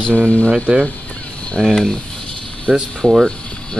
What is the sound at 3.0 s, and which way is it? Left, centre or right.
Speech, centre.